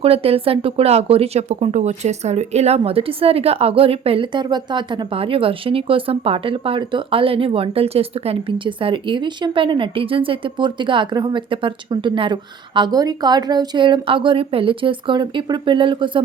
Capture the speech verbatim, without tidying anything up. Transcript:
కూడా తెలుసు అంటూ కూడా అఘోరి చెప్పుకుంటూ వచ్చేసాడు. ఇలా మొదటిసారిగా అఘోరి పెళ్లి తర్వాత తన భార్య వర్షిణి కోసం పాటలు పాడుతూ అలానే వంటలు చేస్తూ కనిపించేశారు. ఈ విషయం పైన నెటిజన్స్ అయితే పూర్తిగా ఆగ్రహం వ్యక్తపరచుకుంటున్నారు. అఘోరి కార్ డ్రైవ్ చేయడం, అఘోరి పెళ్లి చేసుకోవడం, ఇప్పుడు పిల్లల కోసం.